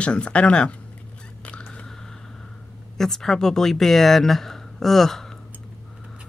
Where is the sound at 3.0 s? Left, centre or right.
Centre.